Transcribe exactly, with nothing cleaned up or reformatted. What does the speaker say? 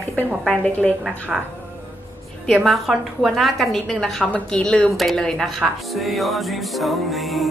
ที่เป็นหัวแปรงเล็กๆนะคะ เดี๋ยวมา contour หน้ากันนิดนึงนะคะ เมื่อกี้ลืมไปเลยนะคะ Say your dreams tell me.